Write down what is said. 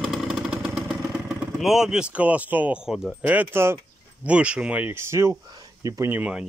Но без холостого хода. Это выше моих сил и понимания.